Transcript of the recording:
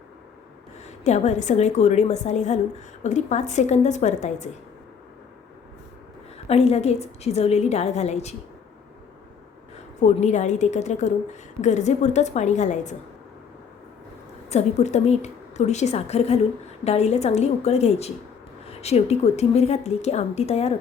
त्यावर सगळे कोरडे मसाले घालून अगदी 5 सेकंदच परतायचे आणि लगेच शिजवलेली डाळ घालायची. फोडणी डाळीत एकत्र करून गरजेपुरतंच पाणी घालायचं. चवीपुरतं मीठ, थोडीशी साखर घालून डाळीला चांगली उकळ घ्यायची. शेवटी कोथिंबीर घातली की आमटी तयार होते.